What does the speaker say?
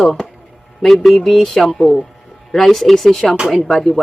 May baby shampoo, rice essence shampoo and body wash.